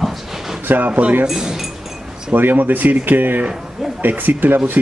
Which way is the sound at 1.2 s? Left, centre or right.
Centre.